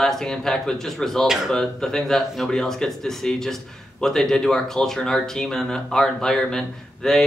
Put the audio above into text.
Lasting impact with just results, but the things that nobody else gets to see, just what they did to our culture and our team and our environment. They